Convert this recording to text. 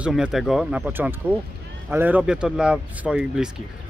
Rozumie tego na początku, ale robię to dla swoich bliskich.